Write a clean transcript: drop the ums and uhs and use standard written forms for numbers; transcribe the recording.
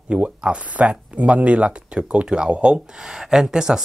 It will affect money luck to go to our home. And there's a